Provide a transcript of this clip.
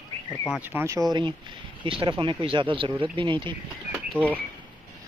और 5 5 शो हो रही हैं। इस तरफ हमें कोई ज़्यादा ज़रूरत भी नहीं थी तो।